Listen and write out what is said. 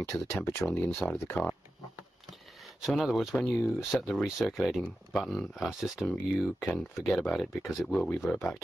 To the temperature on the inside of the car. So in other words, when you set the recirculating button system, you can forget about it because it will revert back.